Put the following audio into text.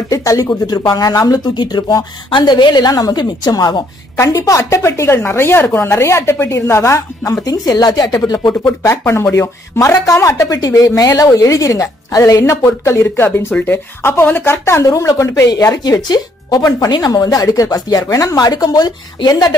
தள்ளி கொடுத்துட்டு இருப்பாங்க, நம்மளும் தூக்கிட்டு இருப்போம். அந்த வேலையெல்லாம் நமக்கு மிச்சமாகும். கண்டிப்பா அட்டைப்பெட்டிகள் நிறைய இருக்கணும். நிறைய அட்டைப்பெட்டி இருந்தாதான் நம்ம திங்ஸ் எல்லாத்தையும் அட்டைப்பெட்டியில போட்டு போட்டு பேக் பண்ண முடியும். மறக்காம அட்டைப்பெட்டி மேல எழுதிருங்க அதுல என்ன பொருட்கள் இருக்கு அப்படின்னு சொல்லிட்டு. அப்ப வந்து கரெக்டா அந்த ரூம்ல கொண்டு போய் இறக்கி வச்சு ஓபன் பண்ணி நம்ம வந்து அடுக்கிற வசதியா இருக்கும். ஏன்னா நம்ம அடுக்கும் போது எந்த